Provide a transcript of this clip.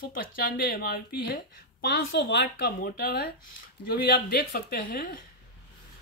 195 MRP है, 500 वाट का motor है, जो भी आप देख सकते हैं।